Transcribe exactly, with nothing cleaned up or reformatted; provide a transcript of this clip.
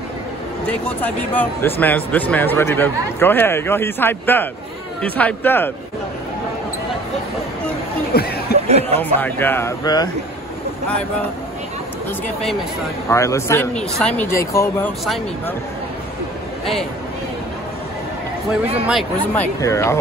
J. Cole type beat, bro. This man's this man's ready to go ahead. Go. He's hyped up. He's hyped up. Oh my God, bro. All right, bro. Let's get famous, dog. All right, let's get sign me, sign me, J. Cole, bro. Sign me, bro. Hey. Wait, where's the mic? Where's the mic? Here, I'll